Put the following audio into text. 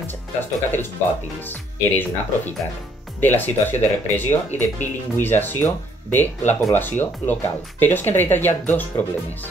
T'has tocat els bòtils. Eres un aprofitat de la situació de repressió i de bilingüització de la població local. Però és que en realitat hi ha dos problemes.